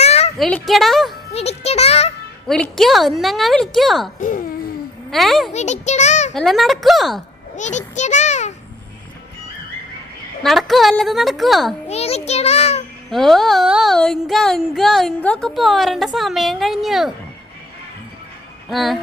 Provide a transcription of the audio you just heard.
വിളിക്കടാ. വിളിക്കടാ. വിളിക്കോ? ഇന്നങ്ങ വിളിക്കോ? ഏ? വിളിക്കടാ. വല്ല നടക്കുവോ? വിളിക്കടാ. നടക്കുവോ? വല്ലതും നടക്കുവോ? വിളിക്കടാ. ഓ ഓ, ഇങ്ക ഇങ്ക ഇങ്കൊക്കെ പോരണ്ട സമയം കഴിഞ്ഞു. ആ.